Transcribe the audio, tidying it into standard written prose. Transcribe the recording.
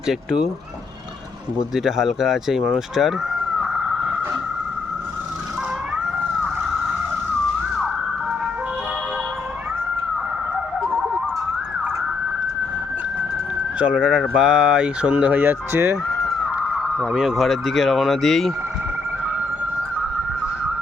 একটু বুদ্ধিটা হালকা আছে এই মানুষটার। চলো টাটা, বাই, সন্ধ্যে হয়ে যাচ্ছে, আমিও ঘরের দিকে রওনা দিই।